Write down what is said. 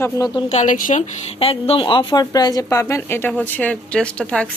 সব নতুন কালেকশন একদম অফার প্রাইজে পাবেন। এটা হচ্ছে ড্রেসটা থাকছে।